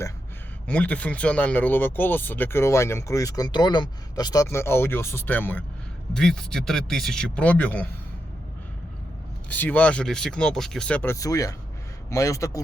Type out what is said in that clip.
Мультифункціональне рульове колесо для керування круїз-контролем та штатною аудіосистемою. 203 тисячі пробігу. Всі важелі, всі кнопочки, все працює. Має ось таку.